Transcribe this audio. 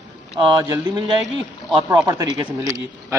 जल्दी मिल जाएगी और प्रॉपर तरीके से मिलेगी।